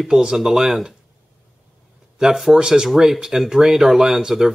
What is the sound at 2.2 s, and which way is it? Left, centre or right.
Speech, centre.